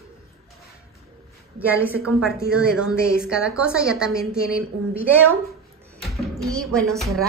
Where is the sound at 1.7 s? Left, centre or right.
Centre.